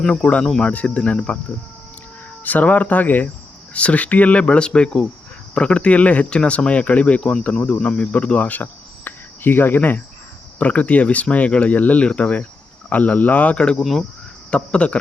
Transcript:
ಕೂಡ ಮಾಡಿಸಿದ್ದು ನೆನಪಾಗ್ತದೆ. ಸರ್ವಾರ್ಥಾಗೆ ಸೃಷ್ಟಿಯಲ್ಲೇ ಬೆಳೆಸಬೇಕು, ಪ್ರಕೃತಿಯಲ್ಲೇ ಹೆಚ್ಚಿನ ಸಮಯ ಕಳಿಬೇಕು ಅಂತನ್ನೋದು ನಮ್ಮಿಬ್ಬರದು ಆಶಾ. ಹೀಗಾಗಿಯೇ ಪ್ರಕೃತಿಯ ವಿಸ್ಮಯಗಳು ಎಲ್ಲೆಲ್ಲಿರ್ತವೆ ಅಲ್ಲೆಲ್ಲ ಕಡೆಗೂ ತಪ್ಪದ.